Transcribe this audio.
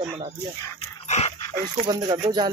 बना दिया। अब इसको बंद कर दो जाल।